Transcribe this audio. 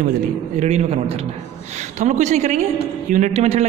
बदलिए, रेडियन में कन्वर्ट करना है। तो हम लोग कुछ नहीं करेंगे, यूनिटरी मेथड।